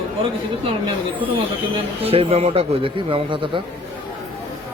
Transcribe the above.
বড় কিছু করতে আমরা মেমো, ছোট মাছ মেমো। সেই মেমোটা কই দেখি, মেমো খাতাটা।